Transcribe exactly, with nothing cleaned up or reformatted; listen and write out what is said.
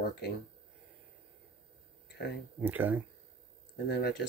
Working. Okay. Okay. And then I just